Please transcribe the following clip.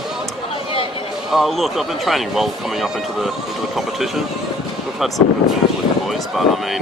Look, I've been training well coming up into the competition. We've had some good wins with the boys, but I mean,